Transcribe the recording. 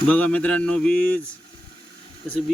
बघा मित्रांनो, बीज कसं.